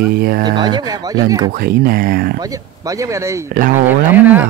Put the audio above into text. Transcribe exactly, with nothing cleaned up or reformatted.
uh, lên cầu khỉ nè. Bỏ dép, bỏ dép ra đi. Lâu lắm.